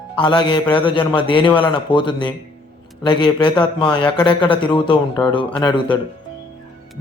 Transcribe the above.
అలాగే ప్రేత జన్మ దేని వలన పోతుంది, అలాగే ప్రేతాత్మ ఎక్కడెక్కడ తిరుగుతూ ఉంటాడు అని అడుగుతాడు.